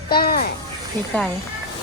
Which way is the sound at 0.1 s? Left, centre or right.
Left.